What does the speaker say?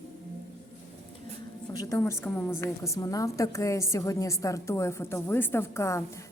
В Житомирському музеї космонавтики сьогодні стартує фотовиставка.